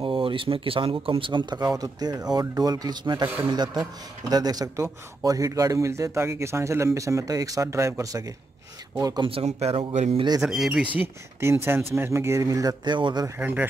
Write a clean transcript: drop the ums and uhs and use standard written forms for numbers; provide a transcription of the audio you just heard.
और इसमें किसान को कम से कम थकावट होती है और डुअल क्लच में ट्रैक्टर मिल जाता है, इधर देख सकते हो। और हीट गार्ड भी मिलते हैं ताकि किसान इसे लंबे समय तक एक साथ ड्राइव कर सके और कम से कम पैरों को गर्मी मिले। इधर ABC 3 sense में इसमें गियर मिल जाते हैं और उधर हैंड रेस्ट।